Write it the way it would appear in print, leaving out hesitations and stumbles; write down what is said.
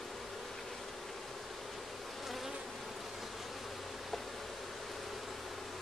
(no speech)